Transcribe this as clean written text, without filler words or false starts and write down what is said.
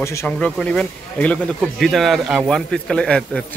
অবশ্যই সংগ্রহ করে নেবেন। এগুলো কিন্তু খুব designer one piece.